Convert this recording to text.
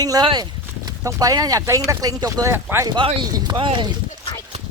วิ่งเลย ต้องไปนะอย่าเกรงถ้าเกรงจบเลยอะไปไปไป